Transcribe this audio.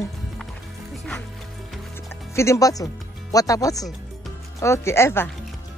Feeding bottle, water bottle. Okay, Eva.